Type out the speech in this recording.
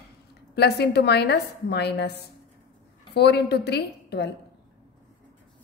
Plus into minus minus. 4 into 3 12.